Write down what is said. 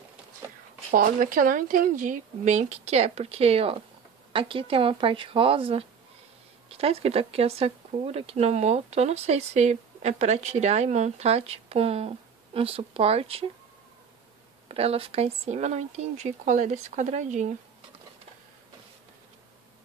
Rosa, que eu não entendi bem o que que é, porque, ó, aqui tem uma parte rosa que tá escrito aqui, ó, Sakura Kinomoto. Eu não sei se é pra tirar e montar, tipo, um suporte pra ela ficar em cima. Não entendi qual é desse quadradinho.